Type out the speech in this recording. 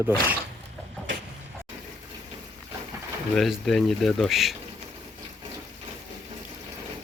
Дощ. Весь день іде дощ.